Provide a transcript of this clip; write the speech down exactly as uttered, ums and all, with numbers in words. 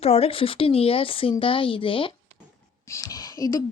Product fifteen ಇಯರ್ಸಿಂದ ಇದೆ ಇದು.